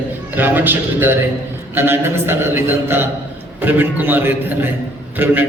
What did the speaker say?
ರಾಮನ್ ಶೆಟ್ಟರ್ ಇದ್ದಾರೆ, ನನ್ನ ಅಣ್ಣನ ಸ್ಥಾನದಲ್ಲಿದ್ದಂಥ ಪ್ರವೀಣ್ ಕುಮಾರ್ ಇದ್ದಾರೆ, ಪ್ರವೀಣ್.